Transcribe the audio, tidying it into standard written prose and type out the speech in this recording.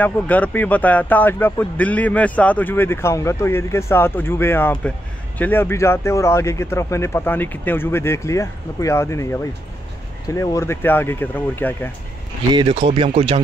आपको घर पे ही बताया था, आज मैं आपको दिल्ली में 7 अजूबे दिखाऊंगा। तो ये देखिए 7 अजूबे यहाँ पे। चलिए अभी जाते हैं और आगे की तरफ मैंने पता नहीं कितने अजूबे देख लिए, मेरे को याद ही नहीं है भाई। चलिए और देखते हैं आगे की तरफ और क्या क्या है। ये देखो अभी हमको जंग।